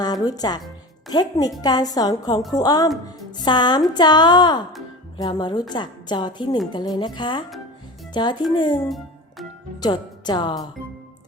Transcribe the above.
มารู้จักเทคนิคการสอนของครูอ้อม 3 จอ เรามารู้จักจอที่ 1 กันเลยนะคะ จอที่ 1 จดจอ